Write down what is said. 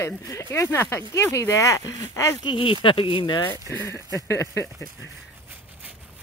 You're not. Give me that. That's Kinky Huggy Nut.